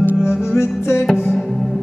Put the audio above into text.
Whatever it takes.